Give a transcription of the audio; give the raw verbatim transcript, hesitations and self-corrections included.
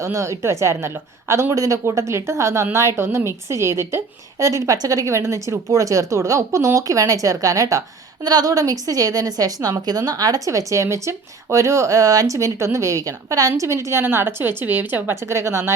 ഒന്ന് ഇട്ട് വെച്ചായിരുന്നല്ലോ, അതും കൂടി ഇതിന്റെ കൂട്ടത്തിലിട്ട് അത് നന്നായിട്ടൊന്ന് മിക്സ് ചെയ്തിട്ട് എന്നിട്ട് ഈ പച്ചക്കറിക്ക് വേണ്ടുന്ന ഇച്ചിരി ഉപ്പ് കൂടെ ചേർത്ത് കൊടുക്കുക. ഉപ്പ് നോക്കി വേണേ ചേർക്കാൻ കേട്ടോ. എന്നിട്ട് അതുകൂടെ മിക്സ് ചെയ്തതിന് ശേഷം നമുക്കിതൊന്ന് അടച്ച് വെച്ച് ഏമിച്ചും ഒരു അഞ്ച് മിനിറ്റ് ഒന്ന് വേവിക്കണം. അപ്പോൾ ഒരു അഞ്ച് മിനിറ്റ് ഞാനൊന്ന് അടച്ച് വെച്ച് വേവിച്ച് അപ്പോൾ പച്ചക്കറിയൊക്കെ നന്നായി.